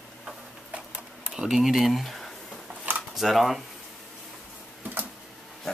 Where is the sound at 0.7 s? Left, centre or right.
Right.